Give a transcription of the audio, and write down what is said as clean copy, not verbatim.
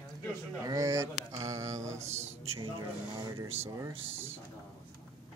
Alright, let's change our monitor source.